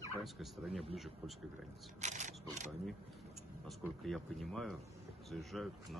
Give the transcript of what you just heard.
Украинской стороне, ближе к польской границе, поскольку они, насколько я понимаю, заезжают к нам.